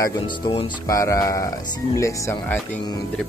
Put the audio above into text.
Dragon stones para seamless ang ating drip.